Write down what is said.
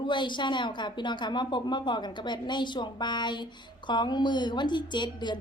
รวย Channel ค่ะ พี่น้องค่ะ มาพบมาพ้อกันกับแอดในช่วงบ่ายของมื้อวันที่ 7 เดือน